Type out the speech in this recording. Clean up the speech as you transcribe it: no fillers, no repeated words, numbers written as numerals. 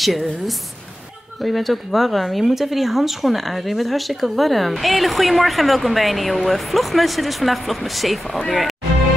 Oh, je bent ook warm. Je moet even die handschoenen uit. Je bent hartstikke warm. Een hele goede morgen en welkom bij een nieuwe Vlogmas. Het is vandaag Vlogmas 7 alweer.